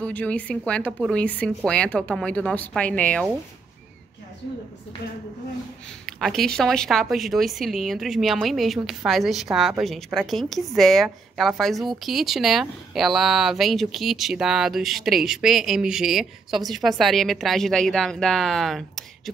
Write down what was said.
De 1,50 por 1,50 é o tamanho do nosso painel. Aqui estão as capas de 2 cilindros. Minha mãe mesmo que faz as capas, gente. Pra quem quiser, ela faz o kit, né? Ela vende o kit dos 3 PMG. Só vocês passarem a metragem daí de